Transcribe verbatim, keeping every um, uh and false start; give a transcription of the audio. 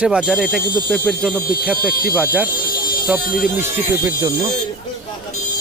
বাজার এটা কিন্তু পেঁপের জন্য বিখ্যাত একটি বাজার, টপলির মিষ্টি পেঁপের জন্য।